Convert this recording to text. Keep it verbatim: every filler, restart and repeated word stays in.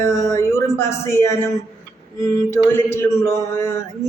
Urine pass ചെയ്യാനും ടോയ്ലറ്റിലും.